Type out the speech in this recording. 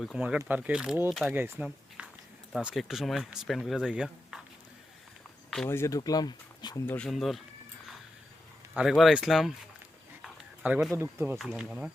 ওই কুমারঘাট পার্কে বহুত আগে আইসলাম, তো আজকে একটু সময় স্পেন্ড করে যাই গিয়া। তো ওই যে ঢুকলাম, সুন্দর সুন্দর। আরেকবার আইসলাম, আরেকবার তো ঢুকতে পারছিলাম না।